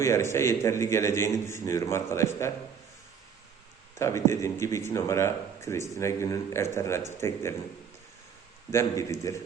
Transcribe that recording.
Bu yarışa yeterli geleceğini düşünüyorum arkadaşlar. Tabi dediğim gibi 2 numara Kristina günün alternatif teklerinden biridir.